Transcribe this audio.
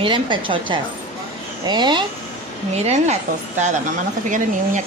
Miren, pechochas. ¿Eh? Miren la tostada. Mamá, no se fijen en mi uña.